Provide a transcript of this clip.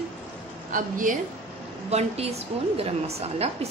अब ये 1 टीस्पून गरम मसाला।